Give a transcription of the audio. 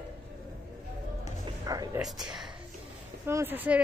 Ay, bestia. Vamos a hacer.